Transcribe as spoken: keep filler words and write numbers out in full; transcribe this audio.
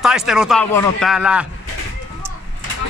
Taistelu tauonnut täällä.